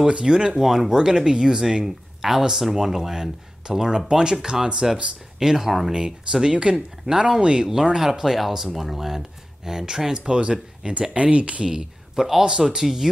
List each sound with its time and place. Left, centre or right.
0.0 s speech: centre
0.6 s speech: centre; by 11.6 s right
11.6 s speech: centre